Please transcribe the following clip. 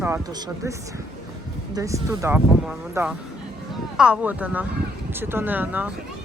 Ратуша, десь туди, по-моєму, да. А, вот она. Чи то не вона.